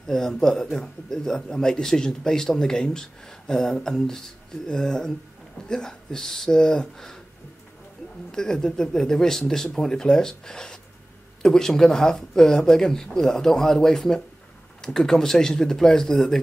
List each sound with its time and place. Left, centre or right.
0.0 s speech: centre
8.3 s speech: centre